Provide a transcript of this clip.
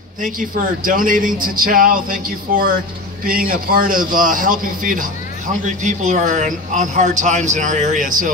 Thank you for donating to CHOW. Thank you for being a part of helping feed hungry people who are on hard times in our area. So